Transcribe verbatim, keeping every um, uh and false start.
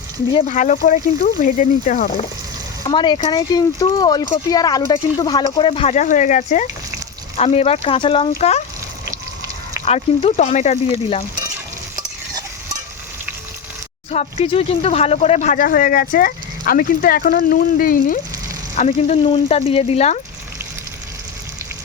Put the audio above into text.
দিয়ে ভালো করে কিন্তু ভেজে নিতে হবে। আমার এখানে কিন্তু ওলকপি আর আলুটা কিন্তু ভালো করে ভাজা হয়ে গেছে। আমি এবার কাঁচা লঙ্কা আর কিন্তু টমেটো দিয়ে দিলাম। সব কিছুই কিন্তু ভালো করে ভাজা হয়ে গেছে। আমি কিন্তু এখনও নুন দিইনি, আমি কিন্তু নুনটা দিয়ে দিলাম।